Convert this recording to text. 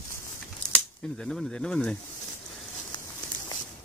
Vene tänne, vene tänne, vene tänne.